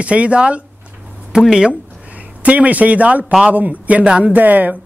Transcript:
செய்தால் புண்ணியம், தீமை செய்தால் பாவம் என்ற அந்த